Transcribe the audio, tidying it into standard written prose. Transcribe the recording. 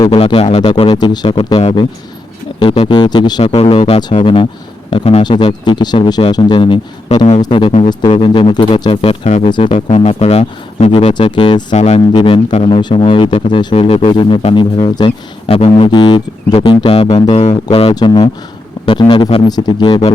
ওগুলাকে আলাদা করে চিকিৎসা করতে হবে। এটাকে চিকিৎসা করলেও কাজ হবে না। এখন আসা যাক চিকিৎসার বিষয়ে, আসুন জেনে নিই। প্রথম অবস্থায় যখন বুঝতে পারবেন যে মুরগির বাচ্চার পেট খারাপ হয়েছে, তখন আপনারা মুরগির বাচ্চাকে স্যালাইন দিবেন, কারণ ওই সময় দেখা যায় শরীরে প্রয়োজনীয় পানি বের হয়ে যায় এবং মুরগির ড্রপিংটা বন্ধ করার জন্য ভেটেরিনারি ফার্মেসিতে গিয়ে।